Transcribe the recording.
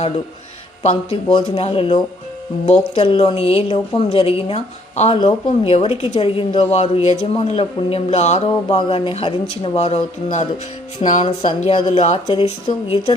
పంక్తి భోజనాలలో భోక్తల్లోని ఏ లోపం జరిగినా ఆ లోపం ఎవరికి జరిగిందో వారు యజమానుల పుణ్యంలో 6వ భాగాన్ని హరించిన వారు అవుతున్నారు. స్నాన సంధ్యాదులు ఆచరిస్తూ ఇతరుల